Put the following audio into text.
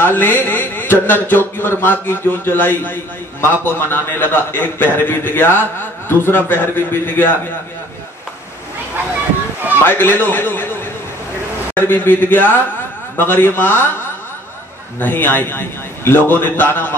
ने चंदन चौकी पर माँ की जोत जलाई, माँ को मनाने लगा। एक पहर बीत गया, दूसरा पहर भी बीत गया। माइक ले लो। पहर भी बीत गया, मगर ये माँ नहीं आई। लोगों ने ताना।